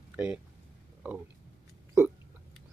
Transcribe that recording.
E, O.